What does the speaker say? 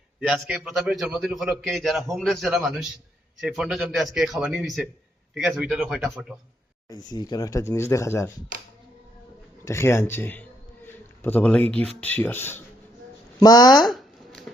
যে আজকে প্রতাপের জন্মদিন উপলক্ষে যারা হোমলেস যারা মানুষ, সেই 15 জনকে আজকে খাওয়ানি হয়েছে, ঠিক আছে? ওইটারও কয়টা ফটো। কেন একটা জিনিস দেখা যায়, এটা খেয়ে আনছে প্রতাপের লাগে গিফট শিওর। মা।